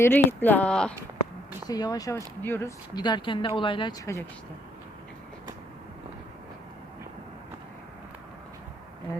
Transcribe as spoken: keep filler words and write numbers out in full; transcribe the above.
Yürü git la. İşte yavaş yavaş gidiyoruz. Giderken de olaylar çıkacak işte.